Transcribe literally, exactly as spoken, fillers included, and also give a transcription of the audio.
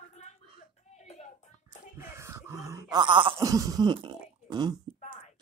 Here you go. Take that. If you don't take that, take it. Bye.